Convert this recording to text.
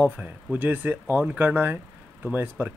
Of है, मुझे इसे ऑन करना है तो मैं इस पर।